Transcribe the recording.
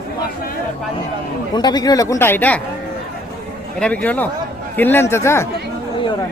কোনটা বিক্রি হলো? কোনটা? এটা এটা বিক্রি হলো? কিনলেন চাচা?